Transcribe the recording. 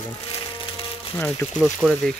আমি একটু ক্লোজ করে দেখি।